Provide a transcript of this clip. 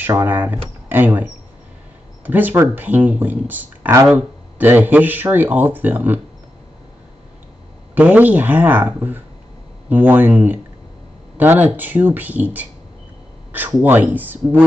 Shot at him. Anyway, the Pittsburgh Penguins, out of the history of them, they have done a two-peat twice.